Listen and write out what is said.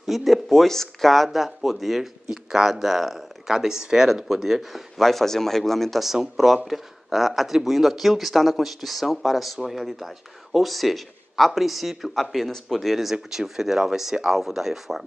E depois cada poder e cada esfera do poder vai fazer uma regulamentação própria, atribuindo aquilo que está na Constituição para a sua realidade. Ou seja, a princípio, apenas Poder Executivo Federal vai ser alvo da reforma.